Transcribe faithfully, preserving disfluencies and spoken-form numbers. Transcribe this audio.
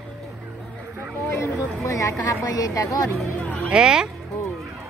Tô olhando os outros banhar, que eu já banhei de agora. É? Foi.